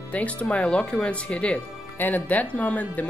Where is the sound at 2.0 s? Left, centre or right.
Left.